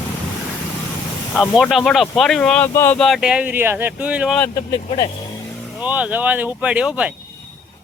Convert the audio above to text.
આ મોટા મોટા ફોર વ્હીલ વાળા બહુ બાટે આવી રહ્યા છે, ટુ વ્હીલ વાળાને તકલીફ પડે. ઓ જવાની ઉપાડી હો ભાઈ.